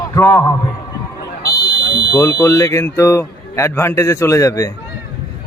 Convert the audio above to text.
Draw হবে। গোল করলে কিন্তু অ্যাডভান্টেজে চলে যাবে।